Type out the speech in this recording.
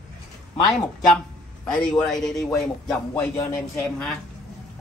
Máy 100. Để đi qua đây đi quay một vòng quay cho anh em xem ha.